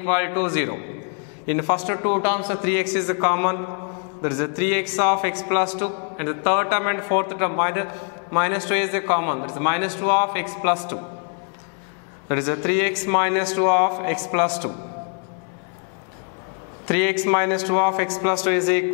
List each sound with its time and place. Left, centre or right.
0.0 s a man's voice: centre
12.3 s a man's voice: centre
16.8 s a man's voice: centre